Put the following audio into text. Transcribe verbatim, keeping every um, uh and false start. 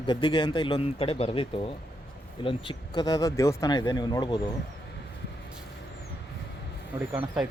ಗದ್ದಿಗೆ ಅಂತ ಇಲ್ಲೊಂದು ಕಡೆ ಬರೆದಿತ್ತು. ಇಲ್ಲೊಂದು ಚಿಕ್ಕದಾದ ದೇವಸ್ಥಾನ ಇದೆ, ನೀವು ನೋಡ್ಬೋದು. ನೋಡಿ, ಕಾಣಿಸ್ತಾ.